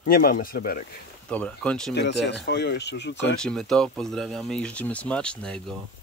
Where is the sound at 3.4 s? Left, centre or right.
Centre.